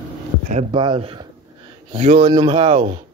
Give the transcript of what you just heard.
About you and them hoe.